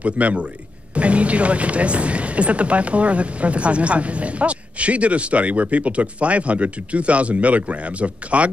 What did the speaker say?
With memory. I need you to look at this. Is that the bipolar or the cognizant? Cognizant. Oh. She did a study where people took 500 to 2,000 milligrams of Cognizin.